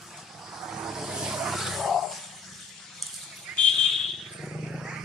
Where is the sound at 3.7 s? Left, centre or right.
Centre.